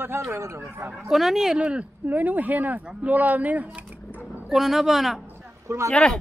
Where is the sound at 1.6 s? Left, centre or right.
Centre.